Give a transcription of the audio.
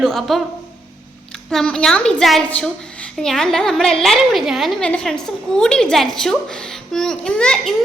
അപ്പം ഞാൻ വിചാരിച്ചു, ഞാനല്ല, നമ്മളെല്ലാവരും കൂടി, ഞാനും എന്റെ ഫ്രണ്ട്സും കൂടി വിചാരിച്ചു, ഇന്ന്.